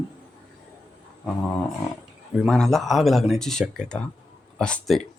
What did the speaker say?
विमानाला आग लागण्याची शक्यता असते.